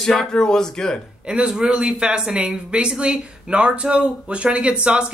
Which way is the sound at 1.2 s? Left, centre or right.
Right.